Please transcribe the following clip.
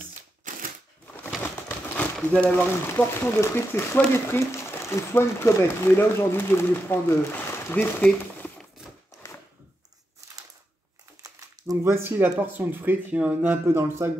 Vous allez avoir une portion de frites, c'est soit des frites ou soit une cobette. Mais là aujourd'hui, j'ai voulu prendre des frites. Donc voici la portion de frites, il y en a un peu dans le sac.